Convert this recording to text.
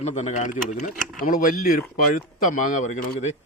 തന്നെ കാണിച്ചു കൊടുക്കുന്നത്. നമ്മൾ വലിയൊരു പഴുത്ത മാങ്ങ പറിക്കണമെങ്കിൽ.